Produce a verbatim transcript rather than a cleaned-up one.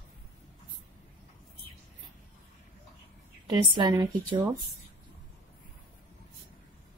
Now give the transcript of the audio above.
Trace line में खींचो।